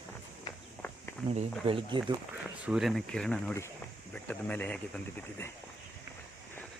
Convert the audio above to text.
ನೋಡಿ, ಬೆಳಗ್ಗೆದು ಸೂರ್ಯನ ಕಿರಣ ನೋಡಿ, ಬೆಟ್ಟದ ಮೇಲೆ ಹೇಗೆ ಬಂದು ಬಿದ್ದಿದೆ.